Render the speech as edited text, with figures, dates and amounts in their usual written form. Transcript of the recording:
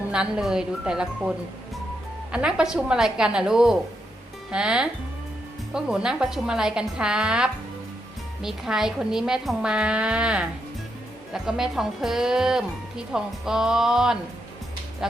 นั้นเลยดูแต่ละคน อันนั่งประชุมอะไรกันนะลูก ฮะ พวกหนูนั่งประชุมอะไรกันครับ มีใครคนนี้แม่ทองมา แล้วก็แม่ทองเพิ่ม พี่ทองก้อน แล้ว